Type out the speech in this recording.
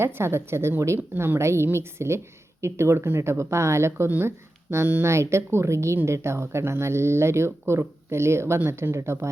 ചതച്ചതും കൂടി നമ്മുടെ ഈ മിക്സിൽ ഇട്ട് കൊടുക്കുന്നുണ്ട് കേട്ടോ. അപ്പോൾ പാലൊക്കെ ഒന്ന് നന്നായിട്ട് കുറുകിയുണ്ട് കേട്ടോ. കണ്ടോ, നല്ലൊരു കുറുക്കൽ വന്നിട്ടുണ്ട് കേട്ടോ.